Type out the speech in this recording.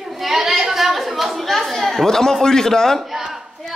Nee, daar is een wasserette. Er wordt allemaal voor jullie gedaan? Ja.